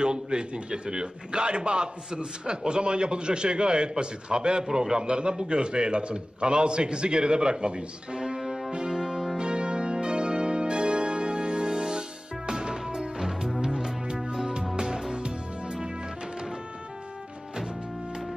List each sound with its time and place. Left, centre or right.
0.0 s a man's voice: right
8.7 s music: right
9.4 s music: right